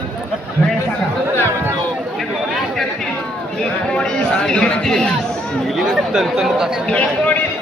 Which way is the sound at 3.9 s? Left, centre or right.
Left.